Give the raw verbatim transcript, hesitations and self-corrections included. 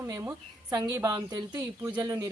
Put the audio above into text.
మేము సంఘీభావం తెలుపుతూ ఈ పూజలు.